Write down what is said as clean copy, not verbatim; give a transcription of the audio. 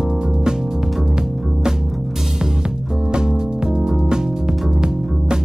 (no speech)